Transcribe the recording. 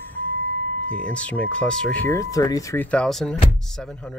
The instrument cluster here, 33,700.